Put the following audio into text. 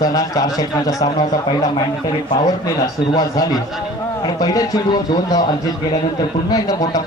झाला. 4 षटकांचा सामना होता. पहिला मॅन्डेटरी पॉवर प्लेला सुरुवात झाली आणि पहिल्या चेंडूवर 2 धाव अर्जित केल्यानंतर पुन्हा एकदा मोठा.